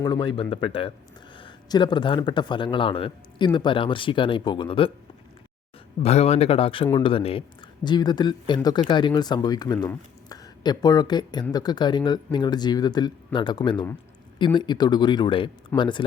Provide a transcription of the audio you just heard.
ങ്ങളുമായി ബന്ധപ്പെട്ട് ചില പ്രധാനപ്പെട്ട ഫലങ്ങളാണ് ഇന്ന് പരാമർശിക്കാനായി പോകുന്നത്. ഭഗവാന്റെ കടാക്ഷം കൊണ്ട് തന്നെ ജീവിതത്തിൽ എന്തൊക്കെ കാര്യങ്ങൾ സംഭവിക്കുമെന്നും എപ്പോഴൊക്കെ എന്തൊക്കെ കാര്യങ്ങൾ നിങ്ങളുടെ ജീവിതത്തിൽ നടക്കുമെന്നും ഇന്ന് ഈ തൊടുകുറിയിലൂടെ.